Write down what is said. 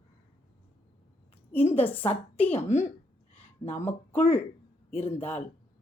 இந்த சத்தியம் நமக்குள் இருந்தால்.